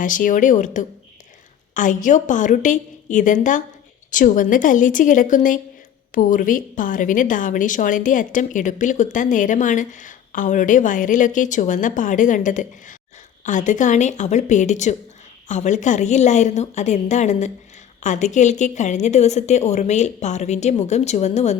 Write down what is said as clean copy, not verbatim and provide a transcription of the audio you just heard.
നിരാശയോടെ ഓർത്തു. അയ്യോ പാറുട്ടി, ഇതെന്താ ചുവന്ന് കല്ലിച്ച് കിടക്കുന്നേ? പൂർവി പാറുവിന് ധാവണി ഷോളിന്റെ അറ്റം ഇടുപ്പിൽ കുത്താൻ നേരമാണ് അവളുടെ വയറിലൊക്കെ ചുവന്ന പാട് കണ്ടത്. അത് കാണെ അവൾ പേടിച്ചു. അവൾക്കറിയില്ലായിരുന്നു അതെന്താണെന്ന്. അത് കേൾക്കെ കഴിഞ്ഞ ദിവസത്തെ ഓർമ്മയിൽ പാറുവിന്റെ മുഖം ചുവന്നു വന്നു.